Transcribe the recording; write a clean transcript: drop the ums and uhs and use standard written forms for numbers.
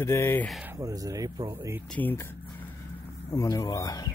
Today, what is it, April 18th? I'm going to